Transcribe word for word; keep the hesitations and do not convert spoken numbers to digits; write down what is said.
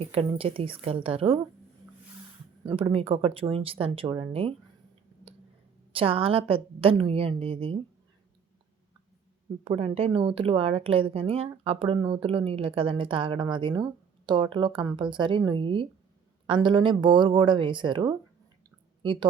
ఇక్కడ నుంచే తీసుకెళ్తారు. ఇప్పుడు మీకు ఒకటి చూపించుతాను చూడండి. చాలా పెద్ద నుయ్యి అండి ఇది. ఇప్పుడంటే నూతులు వాడట్లేదు కానీ అప్పుడు నూతులు నీళ్ళే కదండి తాగడం అదిను. తోటలో కంపల్సరీ నుయ్యి, అందులోనే బోర్ కూడా వేశారు. ఈ.